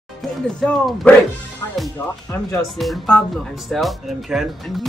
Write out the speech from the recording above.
Get in the zone! Break! Hi, I'm Josh. I'm Justin. I'm Pablo. I'm Stell. And I'm Ken. And we